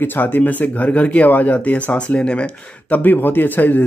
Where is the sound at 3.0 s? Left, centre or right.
Left.